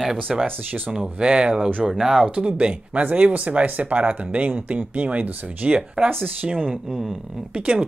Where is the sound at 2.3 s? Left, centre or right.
Right.